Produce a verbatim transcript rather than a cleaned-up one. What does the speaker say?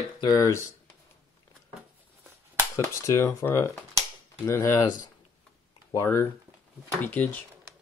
There's clips too for it, and then has water leakage.